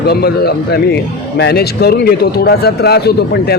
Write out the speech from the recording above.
आम्ही मॅनेज करून घेतो. थोडासा त्रास होतो, पण त्याला.